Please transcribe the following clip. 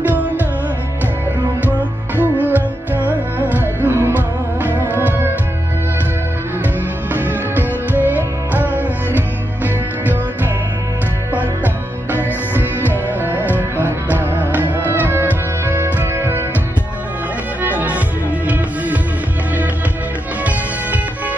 Dona ka rumah, pulang ka rumah. Di tele ari Indona patang sia patang.